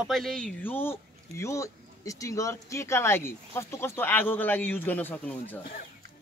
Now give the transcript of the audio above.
तपाईँले यो स्टिङ्गर के का लागि, कस्तो कस्तो आगोको लागि युज गर्न सक्नुहुन्छ?